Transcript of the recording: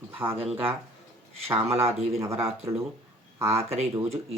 భాగంగా శ్యామలాదేవి నవరాత్రులు ఆఖరి రోజు.